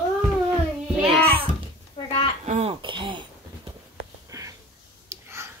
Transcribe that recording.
Oh, yeah. Forgot. Okay.